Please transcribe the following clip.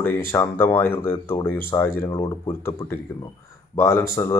ശാന്തമായ ഹൃദയത്തോടെയും സാഹചര്യങ്ങളോട് പൊരുത്തപ്പെട്ടിരിക്കുന്നു. ബാലൻസ്.